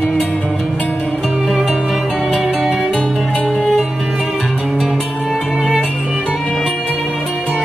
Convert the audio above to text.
(no speech)